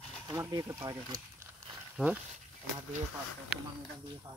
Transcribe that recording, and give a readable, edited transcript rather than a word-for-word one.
তোমার দিয়ে তো পাওয়া যাবে। হ্যাঁ, তোমার দিয়ে পাওয়া, তোমার মোবাইল দিয়ে পাওয়া।